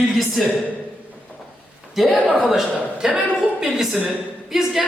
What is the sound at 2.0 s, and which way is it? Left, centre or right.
Speech, centre.